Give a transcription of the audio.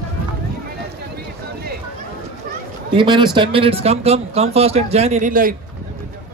T minus 10 minutes. Come, come, come fast and join any line.